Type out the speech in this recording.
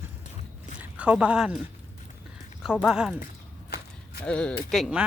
เข้าบ้าน เข้าบ้าน เออ เก่งมาก